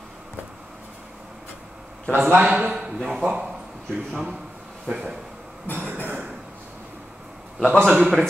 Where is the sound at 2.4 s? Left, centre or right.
Centre.